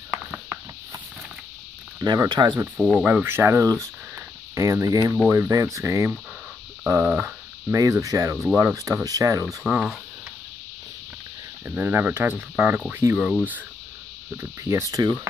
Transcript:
An advertisement for Web of Shadows and the Game Boy Advance game, Maze of Shadows. A lot of stuff of shadows, huh? And then an advertisement for Bionicle Heroes for the PS2.